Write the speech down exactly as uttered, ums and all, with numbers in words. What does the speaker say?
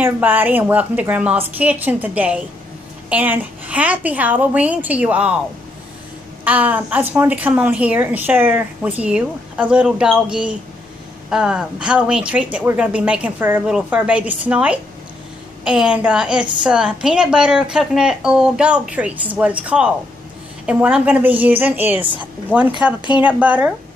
Everybody, and welcome to Grandma's Kitchen today. And happy Halloween to you all. Um, I just wanted to come on here and share with you a little doggy um, Halloween treat that we're gonna be making for our little fur babies tonight. And, uh, it's, uh, peanut butter coconut oil dog treats is what it's called. And what I'm gonna be using is one cup of peanut butter.